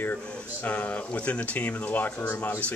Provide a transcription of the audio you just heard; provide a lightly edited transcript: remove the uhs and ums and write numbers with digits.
Here within the team in the locker room, obviously.